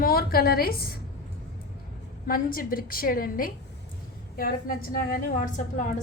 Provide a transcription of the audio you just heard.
More colour is మంచి brick shade అండి. ఎవరికి నచ్చినా కానీ వాట్సాప్లో ఆర్డర్.